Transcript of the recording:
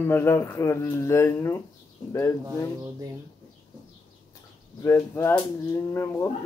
מלך עלינו בעצם. היהודים. ושאלתי אם הם רוצים.